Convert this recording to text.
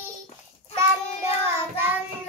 달려.